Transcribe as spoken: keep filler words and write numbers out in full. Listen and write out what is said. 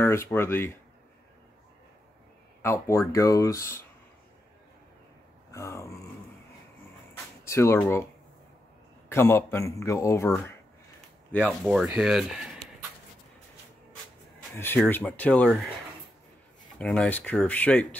There's where the outboard goes. Um, tiller will come up and go over the outboard head. This here's my tiller in a nice curved shape.